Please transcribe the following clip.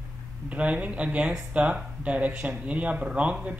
Driving against the direction, यानी आप wrong way.